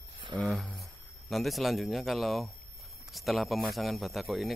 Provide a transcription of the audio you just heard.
Nanti selanjutnya kalau setelah pemasangan batako ini